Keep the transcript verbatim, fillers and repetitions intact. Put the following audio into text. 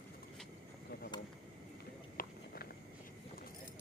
โทษครับผม